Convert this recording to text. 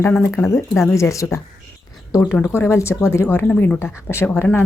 രണ്ടെണ്ണം നിൽക്കണത് ഇടാന്ന് വിചാരിച്ചുട്ടാ. തോട്ടി കൊണ്ട് കുറേ വലിച്ചപ്പോൾ അതിൽ ഒരെണ്ണം വീണുട്ടാ. പക്ഷേ ഒരെണ്ണമാണ്.